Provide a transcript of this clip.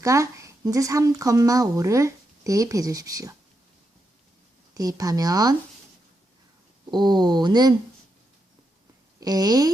이제 3,5를 대입해 주십시오. 대입하면 5는 A.